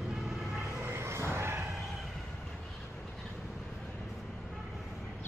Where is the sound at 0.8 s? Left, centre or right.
Right.